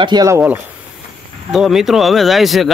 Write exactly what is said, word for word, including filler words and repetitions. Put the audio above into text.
ગાંઠિયા લાવો હાલો. તો મિત્રો હવે જાય છે.